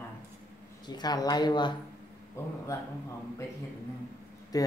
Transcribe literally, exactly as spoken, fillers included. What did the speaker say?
ขี้คร้านไล่วะ ผมรักของหอมไปเทศอันนึง